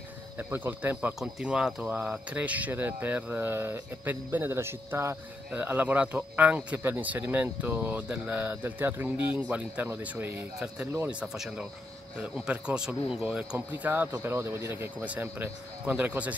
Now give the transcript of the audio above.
E poi col tempo ha continuato a crescere e per il bene della città, ha lavorato anche per l'inserimento del teatro in lingua all'interno dei suoi cartelloni. Sta facendo un percorso lungo e complicato, però devo dire che come sempre quando le cose si